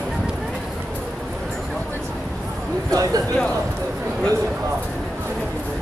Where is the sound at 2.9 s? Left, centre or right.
Right.